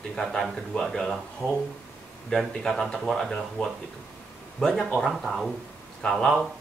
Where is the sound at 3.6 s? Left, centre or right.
Left.